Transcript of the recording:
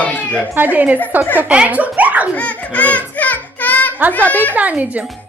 Tabii ki de. Hadi Enes, sok kafanı. En çok ben alıyorum. Evet. Azra, bekle anneciğim.